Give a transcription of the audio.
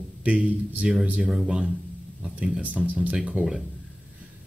D001, I think that sometimes they call it.